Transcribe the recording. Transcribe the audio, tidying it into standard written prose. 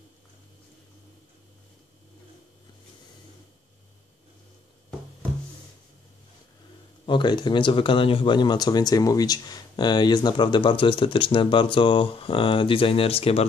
Ok, tak więc o wykonaniu chyba nie ma co więcej mówić. Jest naprawdę bardzo estetyczne, bardzo designerskie, bardzo.